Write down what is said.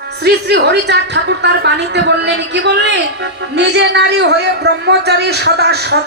শ্রী শ্রী হরিচাঁদ ঠাকুর তার বাণীতে বললেন, কি বললেন? নিজে নারী হয়ে ব্রহ্মচারী সদা।